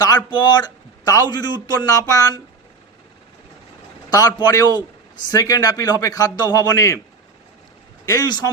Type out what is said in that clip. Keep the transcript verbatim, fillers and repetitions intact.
তারপর তাও যদি উত্তর না পান, তারপরেও সেকেন্ড অ্যাপিল হবে খাদ্য ভবনে। এই।